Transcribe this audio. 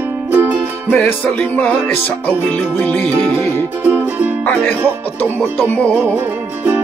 Me salima e saʻawiliwili, a e hoʻotomotomo.